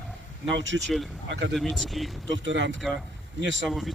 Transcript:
Nauczyciel akademicki, doktorantka, niesamowita.